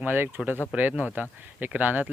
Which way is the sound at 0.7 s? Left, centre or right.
Centre.